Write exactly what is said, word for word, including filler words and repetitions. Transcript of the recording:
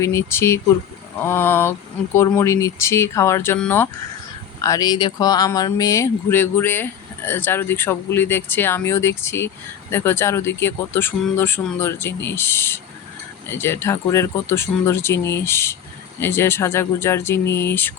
নিচ্ছি, কড়মুড়ি নিচ্ছি খাওয়ার জন্য। আর এই দেখো আমার মেয়ে ঘুরে ঘুরে চারদিক সবগুলি দেখছে, আমিও দেখছি। দেখো চারদিকে কত সুন্দর সুন্দর জিনিস, এই যে ঠাকুরের কত সুন্দর জিনিস, এই যে সাজাগুজার জিনিস।